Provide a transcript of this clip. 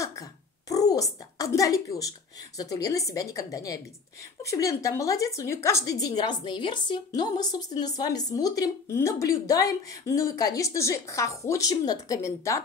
Просто одна лепешка. Зато Лена себя никогда не обидит. В общем, Лена там молодец, у нее каждый день разные версии. Но мы, собственно, с вами смотрим, наблюдаем, ну и, конечно же, хохочем над комментаторами.